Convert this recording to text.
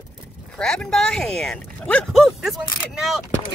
Crabbing by hand. Woo, woo, this one's getting out.